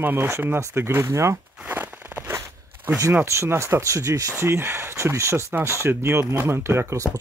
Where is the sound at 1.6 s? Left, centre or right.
Right.